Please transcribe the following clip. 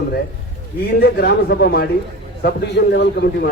ಅಂದ್ರೆ, ಈ ಹಿಂದೆ ಗ್ರಾಮ ಸಭಾ ಮಾಡಿ sub division level committee.